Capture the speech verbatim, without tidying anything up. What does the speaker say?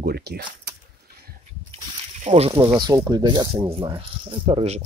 Горькие. Может, на засолку и годятся, не знаю. Это рыжик.